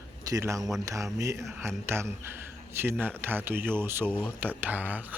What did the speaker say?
ciraṃ vandāmi hantaṃ jinadhātuyo so tathā.